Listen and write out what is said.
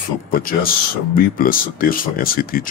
50 બી plus 1380થી.